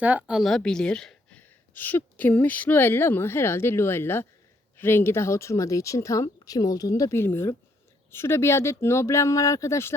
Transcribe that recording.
Da alabilir. Şu kimmiş? Luella mı? Herhalde Luella. Rengi daha oturmadığı için tam kim olduğunu da bilmiyorum. Şurada bir adet Noblem var arkadaşlar.